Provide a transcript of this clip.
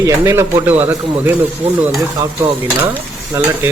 எண்ணெயில் போட்டு வதக்கும் போது இந்த பூண்டு வந்து சாப்பிட்டோம் அப்படின்னா நல்லா.